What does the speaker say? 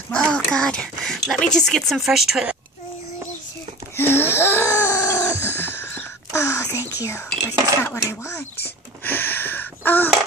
Oh, God. Let me just get some fresh toilet. Oh, thank you. But it's not what I want. Oh.